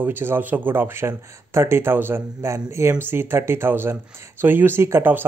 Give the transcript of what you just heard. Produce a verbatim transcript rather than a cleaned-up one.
Which is also good option, thirty thousand, then A M C thirty thousand. So you see cutoffs.